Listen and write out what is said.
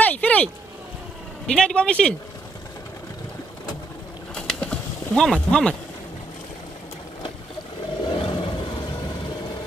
Firei, Firei. Dina di bawah mesin. Muhammad, Muhammad.